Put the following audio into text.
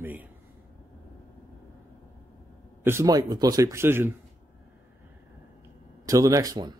Me. This is Mike with Plus 8 Precision. Till the next one.